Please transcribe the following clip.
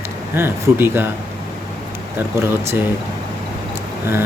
হ্যাঁ, ফ্রুটিকা, তারপরে হচ্ছে।